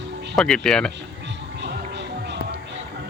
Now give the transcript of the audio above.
ഇപ്പം കിട്ടിയാനെ.